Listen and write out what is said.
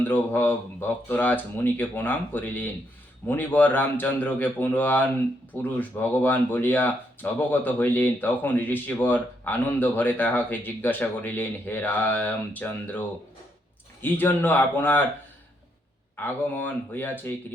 ভক্তরাজ মুনিকে প্রণাম করিলেন। মুনিবর রামচন্দ্রকে পুরাণ পুরুষ ভগবান বলিয়া অবগত হইলেন। তখন ঋষিবর আনন্দ ভরে তাহাকে জিজ্ঞাসা করিলেন, হে রামচন্দ্র, কি জন্য আপনার আগমন হইয়াছে?